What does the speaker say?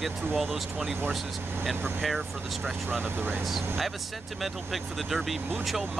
Get through all those 20 horses and prepare for the stretch run of the race. I have a sentimental pick for the Derby, Mucho.